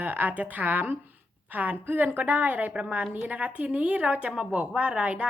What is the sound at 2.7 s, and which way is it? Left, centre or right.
A woman's voice, right.